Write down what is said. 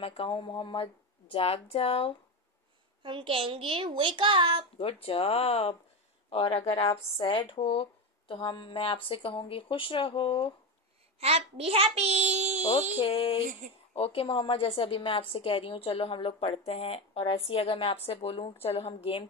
मैं कहूँ मोहम्मद जाग जाओ, हम कहेंगे wake up. Good job. और अगर आप सैड हो तो मैं आपसे कहूँगी खुश रहो। Happy happy. Okay okay Mohammad, जैसे अभी मैं आपसे कह रही हूँ चलो हम लोग पढ़ते हैं, और ऐसी अगर मैं आपसे बोलूँ चलो हम गेम।